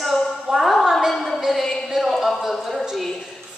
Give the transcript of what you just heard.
So while I'm in the middle of the liturgy,